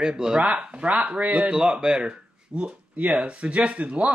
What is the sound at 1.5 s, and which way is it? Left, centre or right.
Speech, right.